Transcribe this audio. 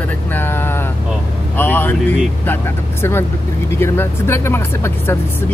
Direk na Oo, Holy Week. Kasi naman, bibigyan naman. Si Direk naman kasi pag sabihin